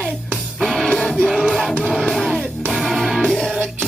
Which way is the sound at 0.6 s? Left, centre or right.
Centre.